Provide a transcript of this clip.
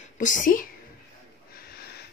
بصي.